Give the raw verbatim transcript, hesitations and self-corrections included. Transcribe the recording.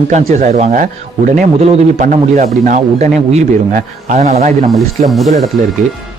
Unconscious ஆயிருவாங்க. உடனே முதலுதவி பண்ண முடியல அப்படின்னா உடனே உயிர் போயிருங்க. அதனால தான் இது நம்ம லிஸ்ட்டில் முதல் இடத்துல இருக்குது.